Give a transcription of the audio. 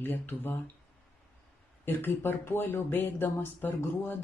Lietuva. Ir kai parpuoliau bėgdamas per gruodą.